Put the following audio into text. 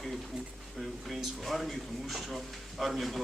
У українську армію, тому що армія була.